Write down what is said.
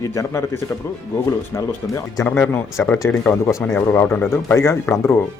ఈ జనపనార తీసేటప్పుడు గోగులు స్మెల్ వస్తుంది. ఈ జనపనారను సెపరేట్ చేయడం ఇంకా అందుకోసమని ఎవరు రావడం లేదు. పైగా ఇప్పుడు అందరూ